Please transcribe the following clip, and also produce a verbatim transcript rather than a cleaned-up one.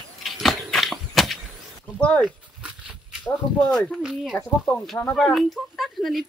Khumpui. O Khumpui. Kaisa kok tong khna ba. Ning thok ta khnani.